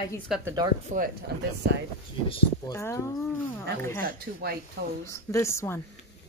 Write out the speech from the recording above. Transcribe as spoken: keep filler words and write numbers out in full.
He's got the dark foot on this side. See, this is both That one's Oh, okay. got two white toes. This one.